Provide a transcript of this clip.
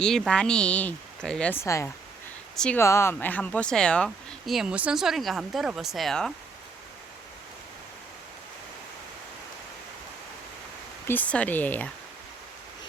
일 반이 걸렸어요. 지금 한번 보세요. 이게 무슨 소린가 한번 들어보세요. 빗소리예요.